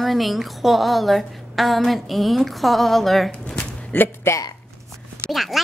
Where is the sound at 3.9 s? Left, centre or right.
Left.